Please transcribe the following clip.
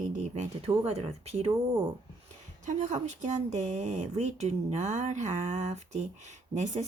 In the event. Though가 들어서 비록 참석하고 싶긴 한데 we do not have the necessary.